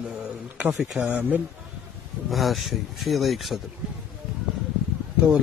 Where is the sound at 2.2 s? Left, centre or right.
Centre.